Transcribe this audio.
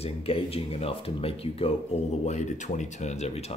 Engaging enough to make you go all the way to 20 turns every time.